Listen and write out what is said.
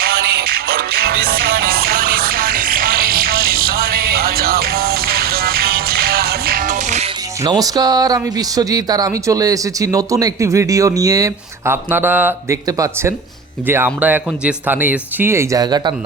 और तुम भी sunny sunny sunny sunny sunny sunny। आ जाओ on the beach, yeah, her photo मेरी। নমস্কার, আমি বিশ্বজিৎ আর আমি চলে এসেছি নতুন একটি ভিডিও নিয়ে। আপনারা দেখতে পাচ্ছেন যে আমরা এখন যে স্থানে এসেছি এই জায়গাটার